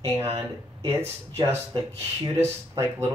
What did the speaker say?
And it's just the cutest like little